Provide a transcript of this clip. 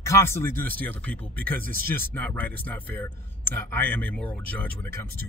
Constantly do this to other people because it's just not right. It's not fair. I am a moral judge when it comes to